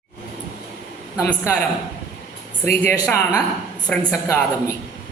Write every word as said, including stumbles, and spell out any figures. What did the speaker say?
നമസ്കാരം, ശ്രീജേഷാണ്, friends academy.